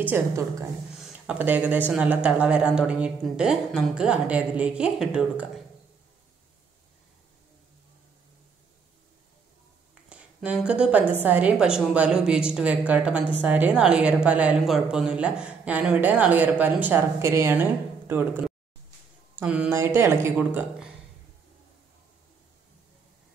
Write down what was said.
ചേർത്ത് കൊടുക്കാൻ. അപ്പോൾ അത് ഏകദേശം നല്ല തിള വരാൻ തുടങ്ങിയിട്ടുണ്ട്. നമുക്ക് അട അതിലേക്ക് ഇട്ട് കൊടുക്കാം. നിങ്ങൾക്കിത് പഞ്ചസാരയും പശുവും പാലും ഉപയോഗിച്ചിട്ട് വെക്കാം കേട്ടോ. പഞ്ചസാരയും നാളികേരപ്പാലായാലും കുഴപ്പമൊന്നുമില്ല. ഞാനിവിടെ നാളികേരപ്പാലും ശർക്കരയാണ് ഇട്ട് കൊടുക്കുന്നത്. നന്നായിട്ട് ഇളക്കി കൊടുക്കുക.